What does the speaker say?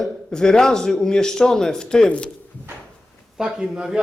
Wyrazy umieszczone w tym takim nawiasie.